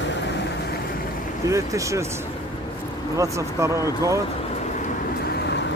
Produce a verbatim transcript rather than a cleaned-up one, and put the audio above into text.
две тысячи двадцать второй год.